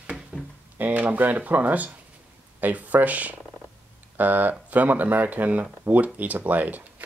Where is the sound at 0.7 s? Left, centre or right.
Right.